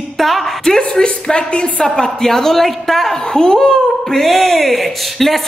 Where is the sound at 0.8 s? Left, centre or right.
Left.